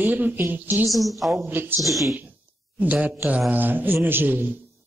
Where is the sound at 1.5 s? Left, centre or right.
Right.